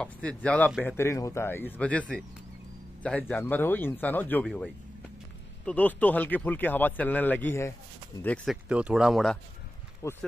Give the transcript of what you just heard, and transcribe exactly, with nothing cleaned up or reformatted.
सबसे ज़्यादा बेहतरीन होता है। इस वजह से चाहे जानवर हो, इंसान हो, जो भी हो भाई। तो दोस्तों हल्की फुल्की हवा चलने लगी है, देख सकते हो थोड़ा मोड़ा उससे।